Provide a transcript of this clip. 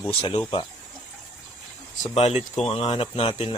Sa lupa. Subalit kung ang hanap natin